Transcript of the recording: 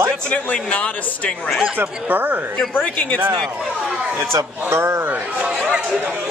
Definitely not a stingray. It's a bird. You're breaking its neck. It's a bird.